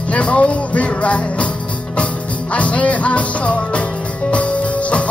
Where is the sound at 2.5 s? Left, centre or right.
Left.